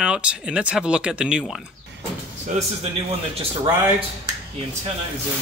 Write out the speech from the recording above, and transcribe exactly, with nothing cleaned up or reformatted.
Out, and let's have a look at the new one. So this is the new one that just arrived. The antenna is in.